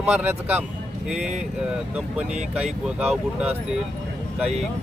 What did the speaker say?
मारण्याचं काम हे कंपनी, काही गावगुंड असतील, काही.